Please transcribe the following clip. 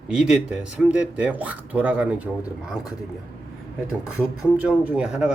2대 때, 3대 때 확 돌아가는 경우들이 많거든요. 하여튼 그 품종 중에 하나가.